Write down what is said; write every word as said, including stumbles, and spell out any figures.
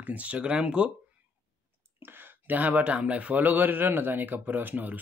इन्स्टाग्रामको, त्यहाँबाट हामीलाई फलो गरेर नजानेका प्रश्नहरू।